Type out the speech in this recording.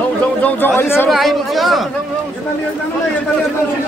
जाउँ जाउँ।